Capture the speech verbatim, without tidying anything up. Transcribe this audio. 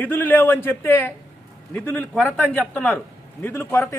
నిధులు లేవు అని చెప్తే నిధులు కొరత అని చెప్తున్నారు. నిధులు కొరత.